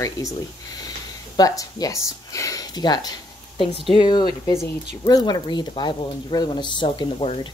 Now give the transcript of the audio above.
Very easily. But yes, if you got things to do and you're busy, you really want to read the Bible and you really want to soak in the Word.